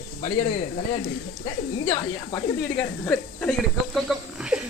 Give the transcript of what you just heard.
வழியடு தலையாட்டு. இங்க வா, பக்கத்து வீட்டுக்காரர். தலைக்கடு. Come come come.